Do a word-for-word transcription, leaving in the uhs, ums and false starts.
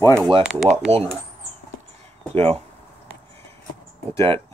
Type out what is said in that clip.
Vinyl lasts a lot longer. So, let that.